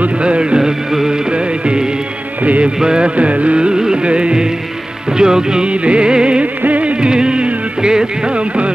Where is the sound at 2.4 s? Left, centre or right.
Right.